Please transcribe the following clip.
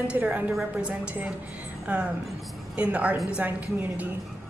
Or underrepresented in the art and design community.